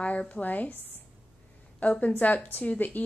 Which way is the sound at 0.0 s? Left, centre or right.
Left.